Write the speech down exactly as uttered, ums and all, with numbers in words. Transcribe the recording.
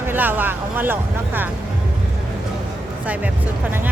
เวลาว่างออกมาเลาะเนาะค่ะ ใส่แบบชุดพนักงาน